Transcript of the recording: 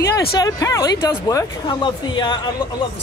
Yeah, so apparently it does work. I love the